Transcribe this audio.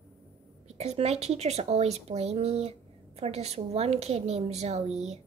Because my teachers always blame me for this one kid named Zoe.